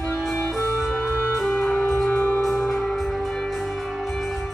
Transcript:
(no speech)